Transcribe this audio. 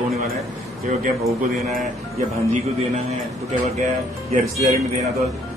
होने वाला है। क्या क्या बहू को देना है या भांजी को देना है, तो क्या क्या है, या रिश्तेदारी में देना, तो।